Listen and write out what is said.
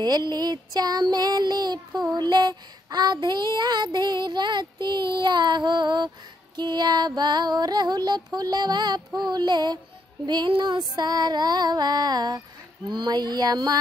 बेली चमेली फूले आधी आधी रतिया हो, किया बा अरहुल फुलवा फूले भिनु सारवा मैया।